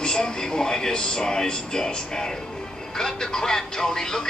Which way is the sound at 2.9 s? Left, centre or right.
Centre.